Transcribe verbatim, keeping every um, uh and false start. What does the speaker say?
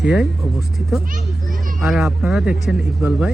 অবস্থিত। আর আপনারা দেখছেন ইকবাল ভাই।